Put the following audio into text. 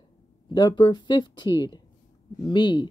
Number 15, me.